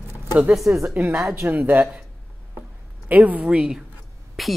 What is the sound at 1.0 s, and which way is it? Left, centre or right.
Speech, right.